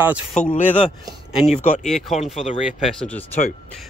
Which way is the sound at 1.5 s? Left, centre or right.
Left.